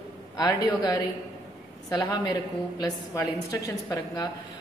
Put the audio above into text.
RDO గారి సలహా మేరకు ప్లస్ వాళ్ళ ఇన్స్ట్రక్షన్స్ పరంగా.